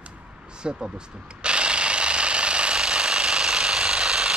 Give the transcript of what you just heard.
Seta dostem.